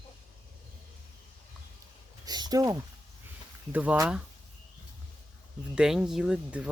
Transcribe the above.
Що? Два. В день їли два.